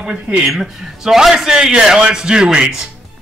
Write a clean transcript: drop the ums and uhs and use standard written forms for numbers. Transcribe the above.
With him. So I say, yeah, let's do it.